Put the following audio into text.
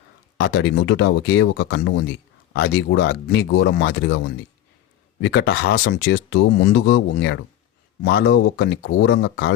అతడి నుదుట ఒకే ఒక కన్ను ఉంది. అది కూడా అగ్నిగోళం మాదిరిగా ఉంది. వికటహాసం చేస్తూ ముందుగా వంగాడు. మాలో ఒకరిని క్రూరంగా.